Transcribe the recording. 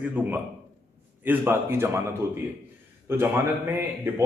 दूंगा, इस बात की जमानत होती है। तो जमानत में।